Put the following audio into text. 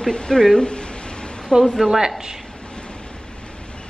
It through, close the latch.